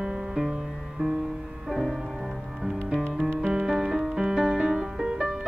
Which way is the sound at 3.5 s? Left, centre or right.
Centre.